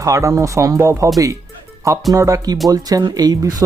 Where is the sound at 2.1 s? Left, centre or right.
Right.